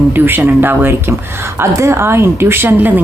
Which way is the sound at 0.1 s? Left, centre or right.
Right.